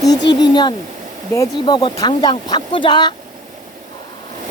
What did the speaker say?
이 집이면 내 집하고 당장 바꾸자.